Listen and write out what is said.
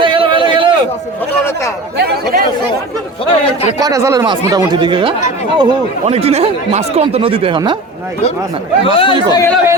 এটা কয়টা জালের মাছ মোটামুটি দিকে? অনেক দিনে মাছ কম তো নদীতে এখন, না? মাছ খুবই কম।